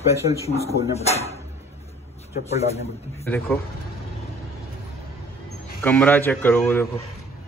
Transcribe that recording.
Special shoes खोलने पड़ते हैं, चप्पल डालने पड़ती है। देखो कमरा चेक करो, वो देखो।